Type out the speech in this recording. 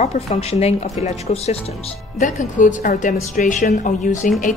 Proper functioning of electrical systems. That concludes our demonstration on using a